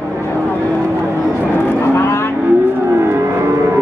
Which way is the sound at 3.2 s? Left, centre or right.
Right.